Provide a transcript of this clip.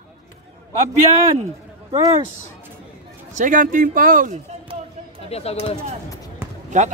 Fabian, first. Second team foul. Shout.